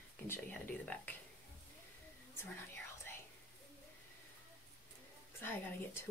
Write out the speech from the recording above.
I can show you how to do the back. So we're not here all day. Because I gotta get to